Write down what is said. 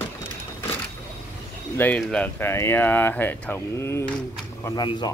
Đây là cái hệ thống con lăn giỏ.